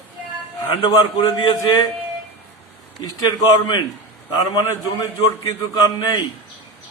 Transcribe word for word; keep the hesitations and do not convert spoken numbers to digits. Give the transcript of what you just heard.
Handover করে দিয়েছে state government. তার মানে জমির জোট কিন্তু কাম নেই।